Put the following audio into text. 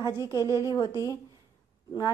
भाजी केलेली होती.